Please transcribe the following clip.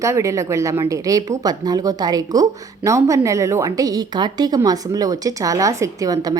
ఇంకా వీడియోలోకి వెళ్దామండి. రేపు 14వ తారీఖు నవంబర్ నెలలో, అంటే ఈ కార్తీక మాసంలో వచ్చే చాలా శక్తివంతమైన